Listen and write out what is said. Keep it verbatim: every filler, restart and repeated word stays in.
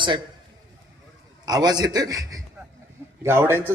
साहेब, आवाज येतोय का? गावड्यांचं.